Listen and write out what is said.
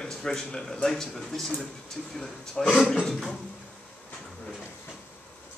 Integration a little bit later, but this is a particular type of integral.